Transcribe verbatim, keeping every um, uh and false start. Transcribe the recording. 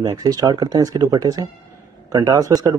Next start करते हैं इसके दुपट्टे से। कंट्रास्ट में इसका।